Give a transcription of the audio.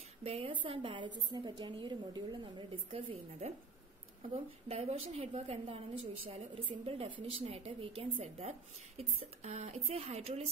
Wears and ബാരേജസിനെ പറ്റിയാണ് ഈ ഒരു മൊഡ്യൂളിൽ നമ്മൾ ഡിസ്കസ് ചെയ്യുന്നത്. അപ്പം diversion head work എന്താണെന്ന് ചോദിച്ചാൽ ഒരു simple ഡെഫിനിഷനായിട്ട് we can said that it's a hydraulic.